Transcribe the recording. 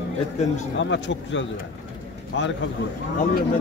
Etlenmişim. Ama çok güzel düve. Harika bir düve. Alıyorum ben.